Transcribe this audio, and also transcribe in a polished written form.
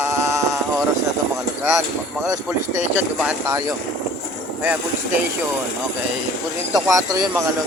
Oras na to, mga lods. Ayan, mga lods, police station, dumaan tayo. Ayan, police station. Okay. Purinto 4 yun, mga lods.